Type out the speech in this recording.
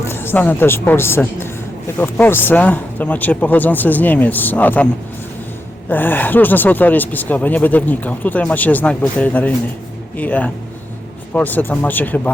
Znane też w Polsce. Tylko w Polsce to macie pochodzące z Niemiec. No tam różne są teorie spiskowe, nie będę wnikał. Tutaj macie znak weterynaryjny IE. W Polsce tam macie chyba.